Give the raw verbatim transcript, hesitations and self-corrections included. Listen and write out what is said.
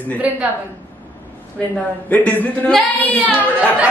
वृंदावन। वृंदावन। ये डिज्नी तूने नहीं यार।